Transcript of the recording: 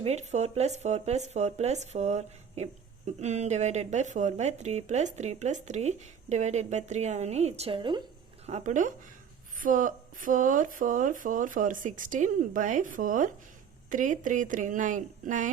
Bit 4 plus 4 plus 4 plus 4 divided by 4 by 3 plus 3 plus 3 divided by 3 అని ఇచ్చాడు. అప్పుడు 4 4 4 4 4 16 by 4 3 3 3 9 9.